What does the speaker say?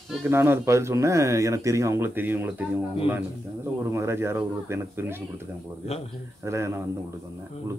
Okay, நானும் அது பதில் சொன்னேன். எனக்கு தெரியும், அவங்களுக்கு தெரியும், உங்களுக்கு தெரியும், அவங்களாம் எனக்கு தெரியும். அதில் ஒரு மகராஜ் யாரோ ஒரு எனக்கு பெர்மிஷன் கொடுத்துருக்காங்க போல இருக்கு. அதில் நான் வந்து உள்ளுக்கு வந்தேன். உள்ளுக்கு.